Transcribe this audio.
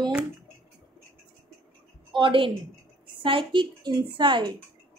John Auden, psychic insight.